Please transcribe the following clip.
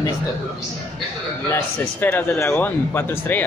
Esto. Las esferas del dragón, 4 estrellas.